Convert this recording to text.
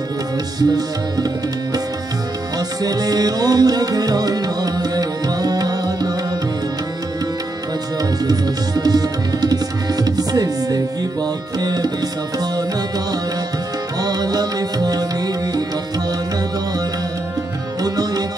گذاشتن است. حاصل عمر گرانمایه ما ناامیدی بجا گذاشتن است. زندگی با کبر صفا ندارد، عالم فانی بقا ندارد. اونایی.